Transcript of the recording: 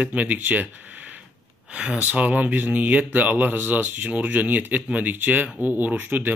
Etmedikçe, sağlam bir niyetle Allah rızası için oruca niyet etmedikçe o oruçlu.